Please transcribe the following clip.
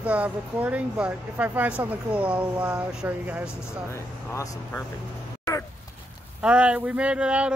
the recording, but if I find something cool, I'll show you guys the stuff. All right. Awesome. Perfect. All right, we made it out.